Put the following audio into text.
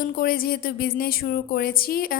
নতুন করে যেহেতু বিজনেস শুরু করেছি,